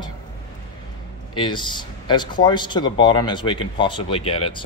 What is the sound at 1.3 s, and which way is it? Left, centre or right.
A man's voice, centre.